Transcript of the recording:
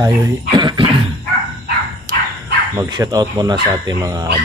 Tayo mag-shoutout muna sa ating mga